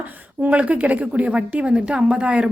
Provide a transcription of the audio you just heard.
உங்களுக்கு கிடைக்கக்கூடிய வட்டி வந்துட்டு 50,000.